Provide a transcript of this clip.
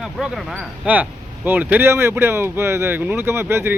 புரோக்கரனா? இப்போ உங்களுக்கு தெரியாமல் எப்படி இப்போ இதை நுணுக்கமாக பேசுறீங்க?